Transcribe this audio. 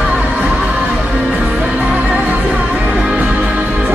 Just a matter of time.